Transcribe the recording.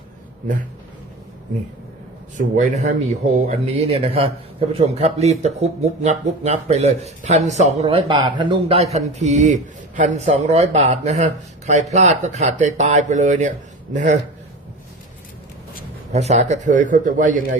นะ นี่ สวยนะฮะหมีโฮอันนี้เนี่ยนะคะท่านผู้ชมครับรีบตะครุบงุบงับงุบงับไปเลย1,200 บาทถ้านุ่งได้ทันที1,200 บาทนะฮะใครพลาดก็ขาดใจตายไปเลยเนี่ยนะฮะ ภาษากระเทยเขาจะว่ายังไง